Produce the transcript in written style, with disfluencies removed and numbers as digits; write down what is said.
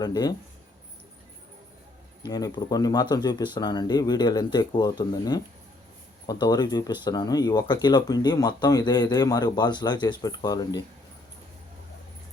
నేను ఇప్పుడు కొన్ని మాత్రం చూపిస్తున్నానండి, వీడియో లెంత్ ఎక్కువ అవుతుందని కొంతవరకు చూపిస్తున్నాను. ఈ 1 కిలో పిండి మొత్తం ఇదే మరి బాల్స్ లాగా చేసి పెట్టుకోవాలండి.